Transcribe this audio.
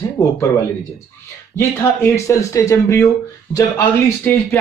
हैं वो ऊपर वाले रीजन। ये था 8 cell stage embryo. जब अगली स्टेज पे।